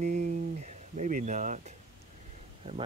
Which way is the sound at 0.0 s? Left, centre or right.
Right.